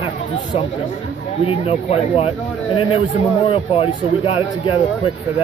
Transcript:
Have to do something. We didn't know quite what. And then there was the memorial party, so we got it together quick for that.